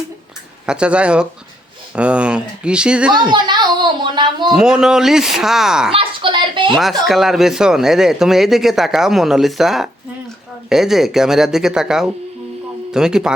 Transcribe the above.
আচ্ছা যাই হোক, কিসে ও মোনা, ও মোনা, মোনালিসা। মাসকলার বেসন। মাছ কালার বেসন। এই যে তুমি এইদিকে তাকাও মোনালিসা, এই যে ক্যামেরার দিকে তাকাও। তুমি কি?